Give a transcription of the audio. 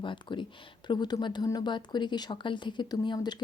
করি। প্রভু, তোমার ধন্যবাদ করি কি সকাল থেকে তুমি আমাদেরকে।